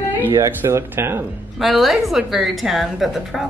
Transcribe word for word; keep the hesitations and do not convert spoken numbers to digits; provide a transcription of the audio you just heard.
You actually look tan. My legs look very tan, but the problem